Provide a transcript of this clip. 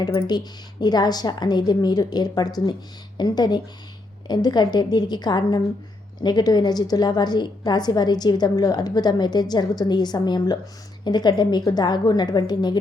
నిరాశ అనేది మీరు ఏర్పడుతుంది వెంటనే. ఎందుకంటే దీనికి కారణం నెగటివ్ ఎనర్జీ. తులావారి రాశి వారి జీవితంలో అద్భుతమైతే జరుగుతుంది ఈ సమయంలో. ఎందుకంటే మీకు దాగు ఉన్నటువంటి నెగటివ్.